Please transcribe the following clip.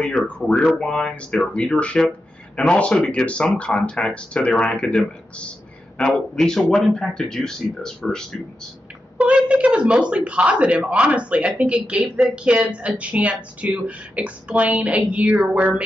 Or career-wise, their leadership, and also to give some context to their academics. Now, Lisa, what impact did you see this for students? Well, I think it was mostly positive, honestly. I think it gave the kids a chance to explain a year where